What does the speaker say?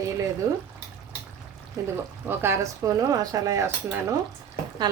వేయలేదు. ఇదిగో ఒక అర స్పూను మసాలా వేస్తున్నాను.